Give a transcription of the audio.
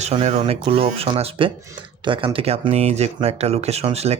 অনেকগুলো অপশন আসবে। তো এখান থেকে আপনি যে কোনো একটা লোকেশন সিলেক্ট।